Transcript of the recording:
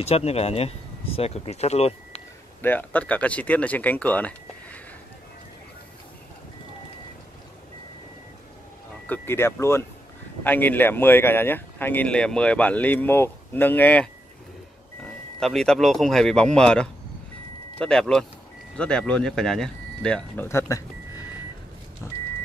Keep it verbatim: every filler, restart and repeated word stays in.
Chất nha cả nhà nhé, xe cực kỳ chất luôn. Đây ạ, tất cả các chi tiết này trên cánh cửa này. Đó, cực kỳ đẹp luôn. hai nghìn lẻ mười cả nhà nhé, hai nghìn lẻ mười bản limo nâng E. Tắp ly tắp lô không hề bị bóng mờ đâu. Rất đẹp luôn, rất đẹp luôn nhé cả nhà nhé. Đây ạ, nội thất này.